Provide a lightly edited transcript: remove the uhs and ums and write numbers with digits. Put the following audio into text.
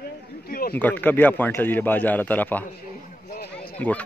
گٹکا بیا پوائنٹ زیرے باجار طرفا۔